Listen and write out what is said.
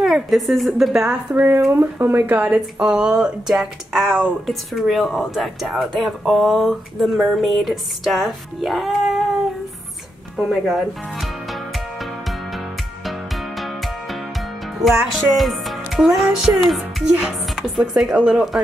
This is the bathroom. Oh my god, it's all decked out. It's for real all decked out. They have all the mermaid stuff. Yes. Oh my god. Lashes, lashes, yes. This looks like a little